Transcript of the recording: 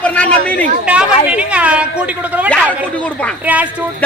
என்ன meaning? Dabur meaning கூட்டி கொடுக்கறவன். யார் கூட்டி கொடுப்பான்? ராஸ்டூட்.